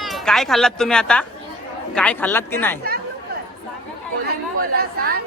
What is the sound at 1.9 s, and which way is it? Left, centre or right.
Speech, centre.